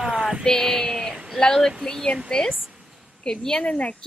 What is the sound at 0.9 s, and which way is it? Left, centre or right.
Speech, centre.